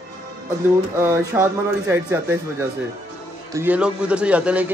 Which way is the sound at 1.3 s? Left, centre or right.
Centre.